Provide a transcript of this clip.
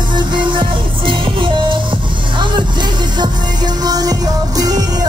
Everything I see, yeah. I'm addicted to making money off.